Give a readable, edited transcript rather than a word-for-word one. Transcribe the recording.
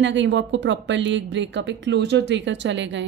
ना कहीं वो आपको प्रॉपरली एक ब्रेकअप, एक क्लोजर देकर चले गए।